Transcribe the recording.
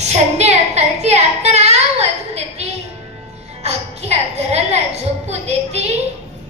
संध्याकाळचे 11 वाजू देते, अख्ख्या घराला झोपू देते.